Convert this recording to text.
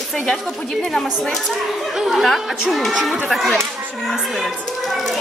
Цей дядько подібний на мисливця? Так? А чому? Чому ти так вирішив, що він мисливець?